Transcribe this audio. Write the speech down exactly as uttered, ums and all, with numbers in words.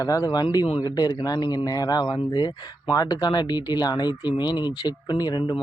அதாவது வண்டி உங்கள்கிட்ட இருக்குன்னா நீங்கள் நேராக வந்து மாட்டுக்கான டீட்டெயில் அனைத்தையுமே நீங்கள் செக் பண்ணி ரெண்டு.